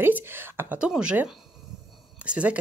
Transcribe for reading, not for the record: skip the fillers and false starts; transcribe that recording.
А потом уже связать.